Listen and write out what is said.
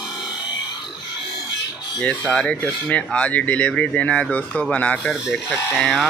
ये सारे चश्मे आज डिलीवरी देना है दोस्तों, बनाकर देख सकते हैं आप।